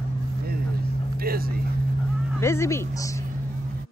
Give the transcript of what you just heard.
It is busy. Busy beach.